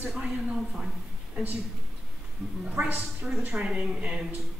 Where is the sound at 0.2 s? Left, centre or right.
Centre.